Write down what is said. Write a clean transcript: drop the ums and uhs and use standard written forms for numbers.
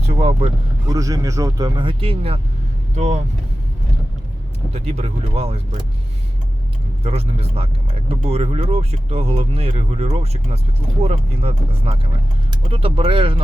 Працював би у режимі жовтого миготіння, то тоді б регулювались би дорожніми знаками. Якби був регулювальщик, то головний регулювальщик над світлофором і над знаками. Отут обережно.